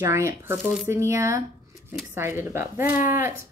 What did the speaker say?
Giant purple zinnia. I'm excited about that.